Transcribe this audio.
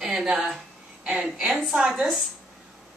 And inside this